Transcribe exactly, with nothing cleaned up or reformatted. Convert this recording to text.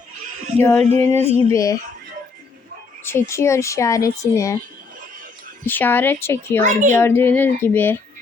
Gördüğünüz gibi çekiyor işaretini. İşaret çekiyor gördüğünüz gibi.